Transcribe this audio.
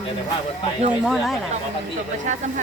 บักฮวงหม้อหลายหลาย ประชาสัมพันธ์